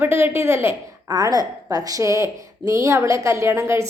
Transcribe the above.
കെട്ടിയതല്ലേ? ആണ്. പക്ഷേ നീ അവളെ കല്യാണം കഴിച്ച്.